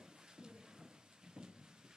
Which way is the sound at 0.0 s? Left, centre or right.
Centre.